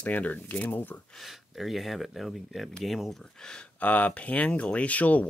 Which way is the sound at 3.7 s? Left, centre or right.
Left.